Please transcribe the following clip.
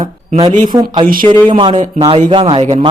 നലീഫും ഐശ്വര്യയുമാണ് നായികാ നായകന്മാർ.